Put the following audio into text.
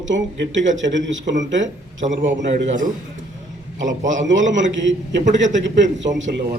ప్రభుత్వం గట్టిగా చర్య తీసుకుని ఉంటే చంద్రబాబు నాయుడు గారు అలా అందువల్ల మనకి ఇప్పటికే తగ్గిపోయింది సోమశిలలో.